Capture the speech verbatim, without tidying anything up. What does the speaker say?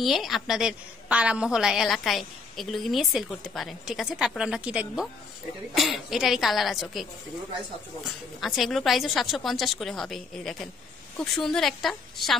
নিয়ে আপনাদের পাড়া মহল্লা এলাকায় এগুলো নিয়ে সেল করতে পারেন, ঠিক আছে। তারপর আমরা কি দেখবো? এটারই কালার আছে, ওকে। আচ্ছা, এগুলো প্রাইসও সাতশো পঞ্চাশ করে হবে। এই দেখেন খুব সুন্দর একটা।